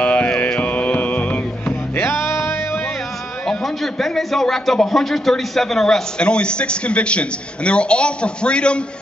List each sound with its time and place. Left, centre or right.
0.0 s mantra: left
3.4 s a man's voice: centre